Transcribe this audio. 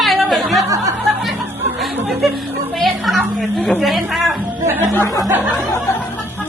FaceTime. FaceTime.